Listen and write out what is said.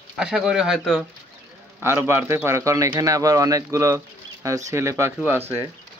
আশা করি হয়তো আরও বাড়তে পারে, কারণ এখানে আবার অনেকগুলো ছেলে পাখিও আছে।